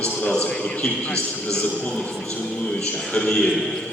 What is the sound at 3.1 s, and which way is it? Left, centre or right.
Speech, centre.